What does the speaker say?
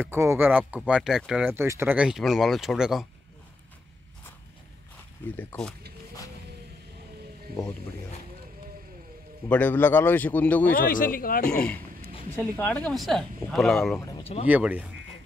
देखो अगर आपके पास ट्रैक्टर है तो इस तरह का हिच बनवा लो छोड़े का। ये देखो बहुत बढ़िया, बड़े भी लगा लो इसी कुंदे को, इसे लिकाड़ के बस ऊपर लगा लो, ये बढ़िया।